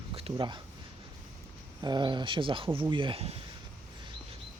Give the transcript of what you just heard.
Która się zachowuje.